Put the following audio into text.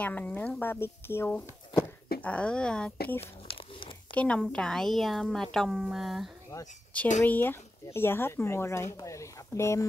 Nhà mình nướng barbecue ở cái nông trại mà trồng cherry á, bây giờ hết mùa rồi. Đem.